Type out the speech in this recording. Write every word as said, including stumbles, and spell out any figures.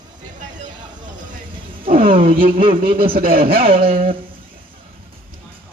โอ้ยิงลูกนี้เนี่ยแสดงแห้วเลยครับ